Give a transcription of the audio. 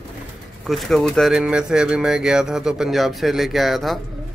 कुछ कबूतर इनमें से अभी मैं गया था तो पंजाब से लेके आया था।